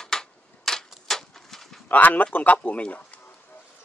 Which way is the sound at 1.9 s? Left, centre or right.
Left.